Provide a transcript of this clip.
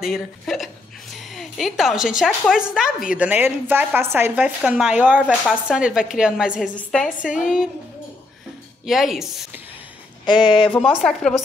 Então, gente, é coisa da vida, né? Ele vai passar, ele vai ficando maior, vai passando, ele vai criando mais resistência e é isso. Vou mostrar aqui pra vocês.